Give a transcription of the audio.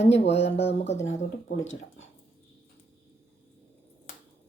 പോയതുകൊണ്ട് നമുക്കതിനകത്തോട്ട് പൊളിച്ചിടാം.